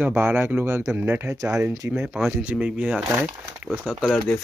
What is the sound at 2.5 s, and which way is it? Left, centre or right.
Speech, right.